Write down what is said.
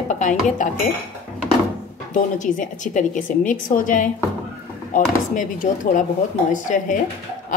पकाएंगे ताकि दोनों चीज़ें अच्छी तरीके से मिक्स हो जाएं और इसमें भी जो थोड़ा बहुत मॉइस्चर है।